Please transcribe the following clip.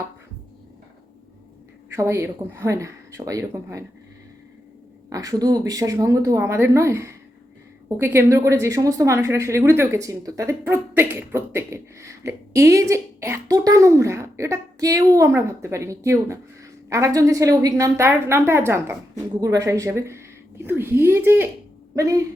সবাই এরকম হয় না, সবাই এরকম হয় না। আর শুধু বিশ্বাসভঙ্গ তো আমাদের নয়, ওকে কেন্দ্র করে যে সমস্ত মানুষেরা শিলিগুড়িতে ওকে চিনত তাদের প্রত্যেকের প্রত্যেকের এই যে এতটা নোংরা, এটা কেউ আমরা ভাবতে পারিনি, কেউ না। আর একজন যে ছেলে অভিক নাম, তার নামটা আর জানতাম ঘুঘুর বাসা হিসেবে, কিন্তু এ যে মানে।